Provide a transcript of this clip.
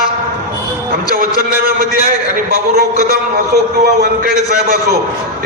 आमच्या वचननाम्यामध्ये आहे आणि बाबूराव कदम असो किंवा वानखेडे साहेब असो.